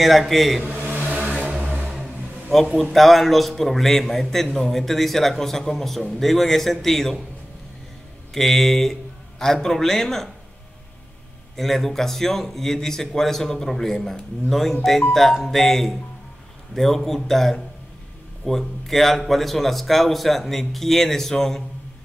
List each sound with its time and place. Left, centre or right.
0.0 s a man's voice: centre
0.7 s a sound: right
1.1 s a sound: centre
1.6 s vehicle: right
2.8 s a man's voice: centre
8.3 s a man's voice: centre
11.5 s a man's voice: centre